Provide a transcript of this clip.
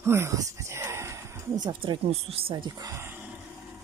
Ой, господи. Завтра отнесу в садик.